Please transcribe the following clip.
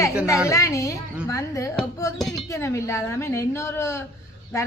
இந்த இளநீ வந்து எப்போதுமே விற்கணும் இல்லாதாம இன்னொரு.